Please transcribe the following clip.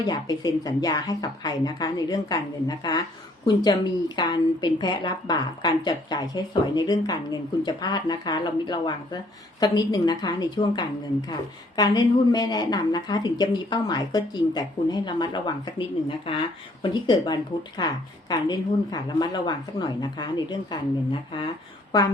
อย่าไปเซ็นสัญญาให้กับใครนะคะ ในเรื่องการเงินนะคะ คุณจะมีการเป็นแพะรับบาปการจับจ่ายใช้สอยในเรื่องการเงิน คุณจะพลาดนะคะ เรามิดระวังสักนิดหนึ่งนะคะ ในช่วงการเงินค่ะ การเล่นหุ้นไม่แนะนำนะคะ ถึงจะมีเป้าหมายก็จริง แต่คุณให้ระมัดระวังสักนิดหนึ่งนะคะ คนที่เกิดวันพุธค่ะ การเล่นหุ้นค่ะระมัดระวังสักหน่อยนะคะ ในเรื่องการเงินนะคะ ความ